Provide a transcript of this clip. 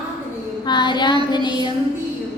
ആരാധനയും.